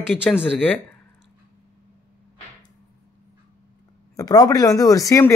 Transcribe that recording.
Kitchens இருக்குது. இந்த ப்ராப்பர்ட்டியில் வந்து ஒரு சிஎம்டி.